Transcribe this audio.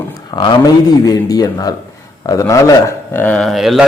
அமைதி வேண்டிய நாள். அதனால் எல்லா